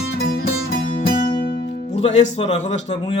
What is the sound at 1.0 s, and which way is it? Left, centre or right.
Speech, left.